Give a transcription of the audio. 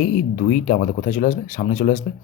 এই দুইটা আমাদের কোথায় চলে আসবে? সামনে চলে আসবে।